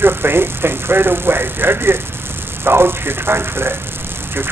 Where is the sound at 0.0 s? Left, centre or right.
Right.